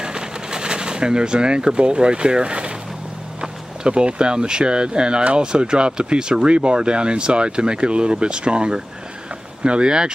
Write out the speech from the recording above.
And there's an anchor bolt right there to bolt down the shed, and I also dropped a piece of rebar down inside to make it a little bit stronger. Now the actual